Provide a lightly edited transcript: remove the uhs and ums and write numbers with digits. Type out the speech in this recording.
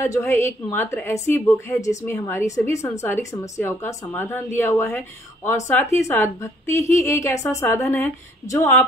जो है एकमात्र ऐसी बुक है जिसमें हमारी सभी सांसारिक समस्याओं का समाधान दिया हुआ है और साथ ही साथ भक्ति ही एक ऐसा साधन है जो।